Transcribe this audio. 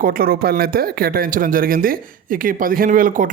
కోట్ల రూపాయలనైతే కేటాయించడం జరిగింది. ఇక ఈ 15,000 కోట్ల.